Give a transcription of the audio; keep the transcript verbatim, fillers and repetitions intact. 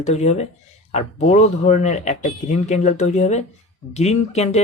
তৈরি হবে, আর বড় ধরনের একটা গ্রিন ক্যান্ডেল তৈরি হবে। Green candle.